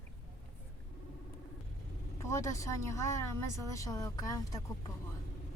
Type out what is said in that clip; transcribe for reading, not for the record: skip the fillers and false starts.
Погода сьогодні гарна, ми залишили океан в таку погоду.